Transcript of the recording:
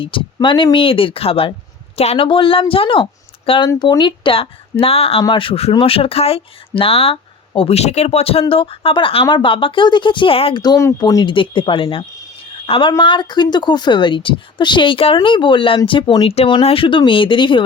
মানে মেয়েদের খাবার। কেন বললাম জানো? কারণ পনিরটা না আমার শ্বশুরমশাই খায়, না অভিষেকের পছন্দ, আবার আমার বাবাকেও দেখেছি একদম পনির দেখতে পারে না। আবার মার কিন্তু খুব ফেভারিট। তো সেই কারণেই বললাম যে পনিরটা মনে হয় শুধু মেয়েদেরই ফেভারিট।